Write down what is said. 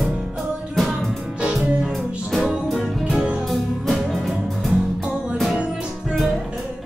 Old rocking chairs, all I do is pray.